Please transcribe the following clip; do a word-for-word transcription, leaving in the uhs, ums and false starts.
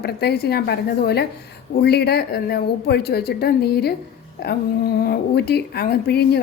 പ്രത്യേകിച്ച് ഞാൻ പറഞ്ഞതുപോലെ ഉള്ളിയുടെ ഉപ്പൊഴിച്ച് വെച്ചിട്ട് നീര് ഊറ്റി അങ്ങ് പിഴിഞ്ഞ്.